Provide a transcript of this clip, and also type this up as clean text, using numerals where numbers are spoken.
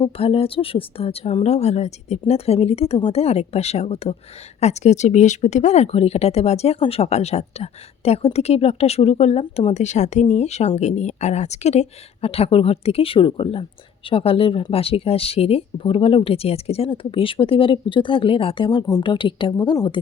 খুব ভালো আছো, সুস্থ আছো, আমরাও ভালো আছি। দেবনাথ ফ্যামিলিতে তোমাদের আরেকবার স্বাগত। আজকে হচ্ছে বৃহস্পতিবার আর ঘড়ি কাটাতে বাজে এখন সকাল 7টা। তো এখন থেকে এই ব্লগটা শুরু করলাম তোমাদের সাথে নিয়ে, সঙ্গে নিয়ে। আর আজকের আর ঠাকুর ঘর থেকেই শুরু করলাম। সকালের বাসি কাজ সেরে ভোরবেলা উঠেছি আজকে, জানো তো। বৃহস্পতিবারে পুজো থাকলে রাতে আমার ঘুমটাও ঠিকঠাক মতন হতে